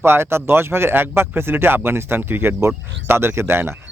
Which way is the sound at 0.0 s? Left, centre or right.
Right.